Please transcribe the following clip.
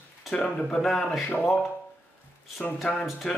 Termed a banana shallot, sometimes